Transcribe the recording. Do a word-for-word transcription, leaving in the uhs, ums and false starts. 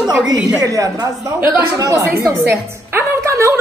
Alguém ri ali atrás, dá um Eu tô achando que vocês estão certos. Ah, não, tá não.